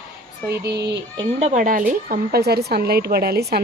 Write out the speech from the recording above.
So ఇది ఎండ పడాలి, కంపల్సరీ సన్లైట్ పడాలి.